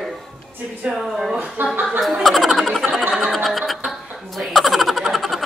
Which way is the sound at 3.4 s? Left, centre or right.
Centre.